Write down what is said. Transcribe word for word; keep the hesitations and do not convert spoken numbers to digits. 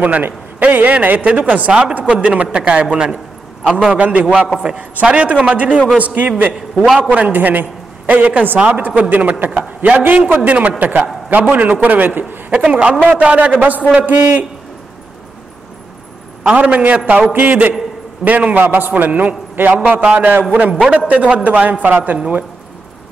ಬುನನಿ ಏ ಏನ ಏ ತೆದುಕನ್ ಸಾಬಿತು ಕೊದ್ದಿನ ಮಟ್ಟಕಾಯ ಬುನನಿ ಅಲ್ಲಾಹ್ ಗಂದಿ ಹುವಾ ಕೊಫೆ ಶರೀಯತುಗ ಮಜ್ಲಿಹುಗ ಸ್ಕೀವ್ವೆ ಹುವಾ ಕುರನ್ ಜೆಹನೆ ඒ එකන් සාබිත කොද්දින මට්ටක යගීන් කොද්දින මට්ටක ගබූල නුකරවේති. එකම අල්ලාහ් තාලාගේ බස්ෆුලකි අහර්මෙන් එය තෞකීදේ බේනුම් වා බස්ෆුලෙන්නු ඒ අල්ලාහ් තාලා වුරෙන් බොඩත් තෙදු හද්ද වාහෙන් ෆරාතෙන් නුවේ.